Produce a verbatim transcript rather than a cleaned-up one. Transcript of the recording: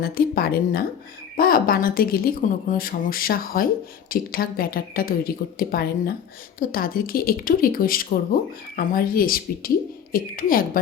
বানাতে পারেন না বা বানাতে গেলে কোনো কোনো সমস্যা হয়, ঠিকঠাক ব্যাটারটা তৈরি করতে পারেন না, তো তাদেরকে একটু রিকোয়েস্ট করব আমার রেসিপিটি একটু একবার।